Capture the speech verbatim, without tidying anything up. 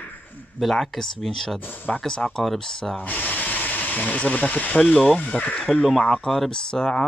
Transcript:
بالعكس بينشد، بعكس عقارب الساعة. يعني إذا بدك تحله بدك تحله مع عقارب الساعة.